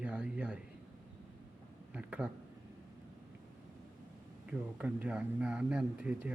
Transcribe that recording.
ใหญ่ นะครับ อยู่กันอย่างหนาแน่นทีเดียว